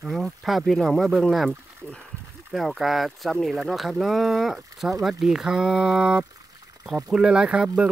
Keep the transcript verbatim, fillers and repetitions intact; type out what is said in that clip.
เอาพาพี่น้องมาเบิ่งน้ำ แล้วก็ซ้ำนี่แหละเนาะครับเนาะสวัสดีครับ ขอบคุณหลายๆครับเบิ่ง